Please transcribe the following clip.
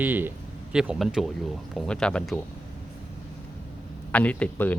ที่ผมบรรจุอยู่ ผมก็จะบรรจุ อันนี้ติดปืน